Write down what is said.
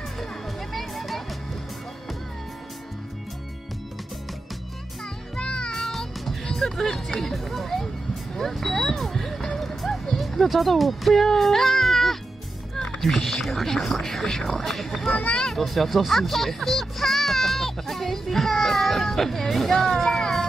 不要抓到我！不要！都是要做事情。 Okay, see. Here we go.